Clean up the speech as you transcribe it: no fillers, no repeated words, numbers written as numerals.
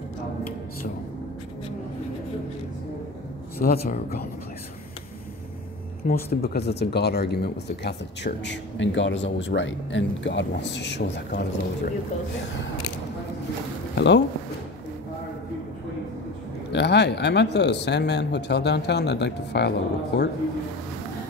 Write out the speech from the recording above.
So that's why we're calling the police. Mostly because it's a God argument with the Catholic Church, and God is always right, and God wants to show that God is always right. Hello? Yeah, hi, I'm at the Sandman Hotel downtown. I'd like to file a report.